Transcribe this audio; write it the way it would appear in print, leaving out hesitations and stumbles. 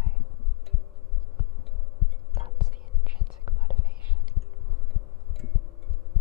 That's the intrinsic motivation.